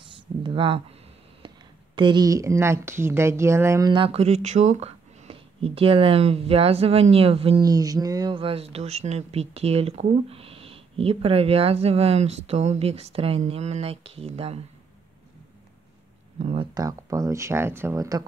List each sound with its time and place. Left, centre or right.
0.4 s speech: right
1.4 s a sound: centre
2.0 s speech: centre
16.3 s speech: right